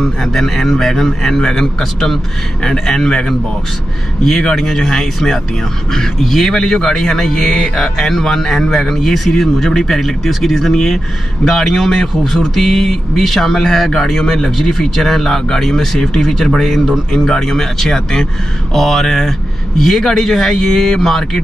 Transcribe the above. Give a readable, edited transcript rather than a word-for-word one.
And then N wagon, N wagon custom and N wagon box, ये गाड़ियाँ जो हैं इसमें आती हैं। ये वाली जो गाड़ी है ना, ये N1 N wagon, ये सीरीज़ मुझे बड़ी प्यारी लगती है। उसकी रीज़न ये गाड़ियों में खूबसूरती भी शामिल है, गाड़ियों में लग्जरी फीचर है, गाड़ियों में सेफ्टी फीचर बड़े इन गाड़ियों में अच्छे आते हैं। और ये गाड़ी जो है ये मार्केट।